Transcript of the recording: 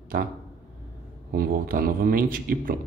Tá? Vamos voltar novamente e pronto.